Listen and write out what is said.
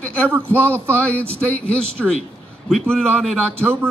To ever qualify in state history. We put it on in October.